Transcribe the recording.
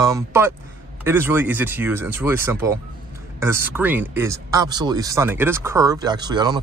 But it is really easy to use and it's really simple. And the screen is absolutely stunning. It is curved, actually. I don't know.